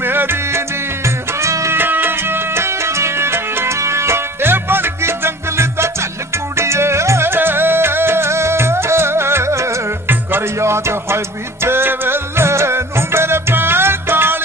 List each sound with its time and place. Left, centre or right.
0.0 s music: right
1.8 s music: right